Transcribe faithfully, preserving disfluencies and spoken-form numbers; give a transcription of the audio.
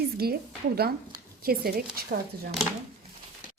Çizgiyi buradan keserek çıkartacağım bunu.